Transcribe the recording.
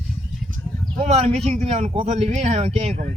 তোমার মেশিন তুমি এখন কথা লিবি না, কে কম?